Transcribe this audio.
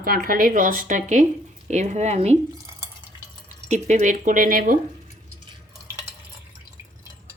কাঁঠালের রসটাকে এভাবে আমি টিপে বের করে নেব।